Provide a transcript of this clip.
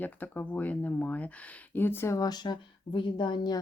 Як такової немає. І оце ваше виїдання.